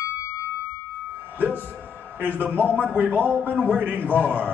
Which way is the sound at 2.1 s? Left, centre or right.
Right.